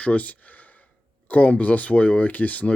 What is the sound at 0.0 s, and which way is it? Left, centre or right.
Speech, left.